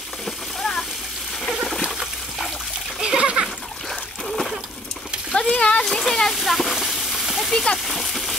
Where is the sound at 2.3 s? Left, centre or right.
Centre.